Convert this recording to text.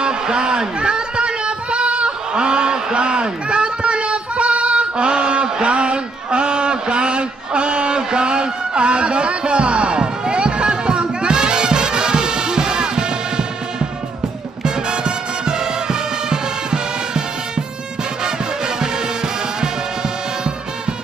On gagne. Quand on est fort, On gagne. Quand on est fort, On gagne, on gagne, on gagne avec force. Et quand on gagne, on gouverne.